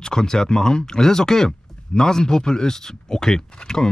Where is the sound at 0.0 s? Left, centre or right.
Centre.